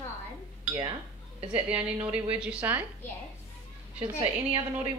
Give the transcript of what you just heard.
Time. Yeah. Is that the only naughty word you say? Yes. She doesn't say any other naughty